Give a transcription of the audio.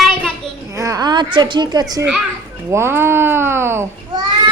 আচ্ছা, ঠিক আছে। ওয়াও।